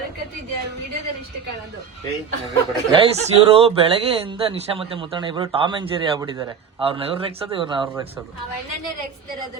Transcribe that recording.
ವಿಡಿಯೋದಲ್ಲಿ ಇಷ್ಟ ಕಾಣೋದು. ಗೈಸ್, ಇವರು ಬೆಳಗ್ಗೆಯಿಂದ ನಿಶಾ ಮತ್ತೆ ಮುತ್ತಣ್ಣ ಇಬ್ರು ಟಾಮ್ ಅಂಡ್ ಜೆರಿ ಆಗ್ಬಿಟ್ಟಿದ್ದಾರೆ. ಅವ್ರನ್ನ ಇವ್ರು ರೆಕ್ಸೋದು, ಇವ್ರನ್ನ ಅವ್ರು ರೆಕ್ಸೋದು. ಅಣ್ಣನೇ ರೆಕ್ಸ್ತಿರೋದು.